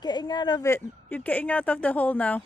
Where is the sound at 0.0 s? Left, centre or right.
Centre.